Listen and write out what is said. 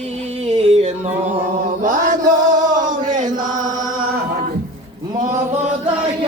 Нова новина, молода.